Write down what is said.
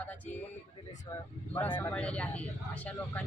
पदाची धुरा सांभाळलेली आहे अशा लोकांनी.